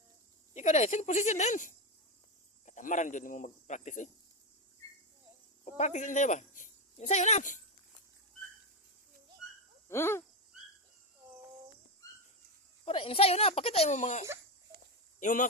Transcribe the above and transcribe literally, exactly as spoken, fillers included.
Ikaw dai, sige position din. Katamaran jud nimo mag-practice eh. Pag-practice ensayo ba? Ensayo na. Hmm? Para ensayo na, pakita mo mga yung mga.